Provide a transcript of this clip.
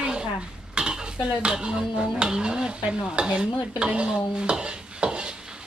ค่ะ ก็เลยแบบงงๆ เห็นมืดไปหน่อย เห็นมืดก็เลยงง